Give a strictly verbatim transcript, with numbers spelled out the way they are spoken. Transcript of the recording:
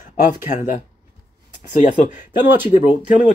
of Canada. So yeah, so tell me what you did, bro. Tell me what.